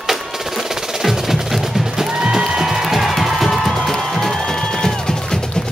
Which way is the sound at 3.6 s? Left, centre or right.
Centre.